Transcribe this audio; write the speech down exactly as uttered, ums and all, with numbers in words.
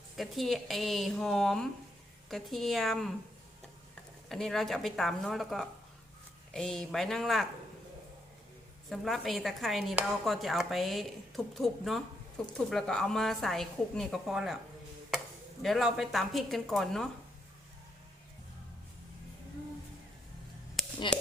กระเทียมไอหอม กระเทียม อันนี้เราจะเอาไปตำเนาะแล้วก็ ไอใบนางรัก สำหรับไอตะไคร้นี่เราก็จะเอาไปทุบๆเนาะทุบๆแล้วก็เอามาใส่คลุกนี่ก็พอแล้ว เดี๋ยวเราไปตำพริกกันก่อนเนาะ เนี่ย